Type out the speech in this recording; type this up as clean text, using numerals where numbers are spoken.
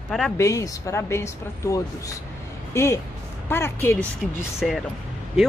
Parabéns, parabéns para todos. E para aqueles que disseram, eu